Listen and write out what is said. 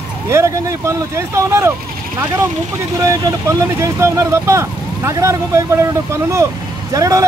ఏ రకంగా ఈ పనులు చేస్తూ ఉన్నారు? నగరం ముంపుకి గురయ్యేటువంటి పనులన్నీ చేస్తూ ఉన్నారు తప్ప నగరానికి ఉపయోగపడేటువంటి పనులు జరగడం.